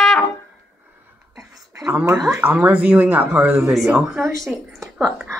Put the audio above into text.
I'm reviewing that part of the video. See, no, see, look.